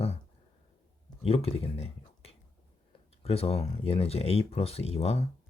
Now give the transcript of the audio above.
이렇게 되겠네. 이렇게. 그래서 얘는 이제 a 플러스 2와